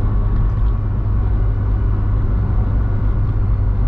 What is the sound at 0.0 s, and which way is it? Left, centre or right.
Vehicle, centre.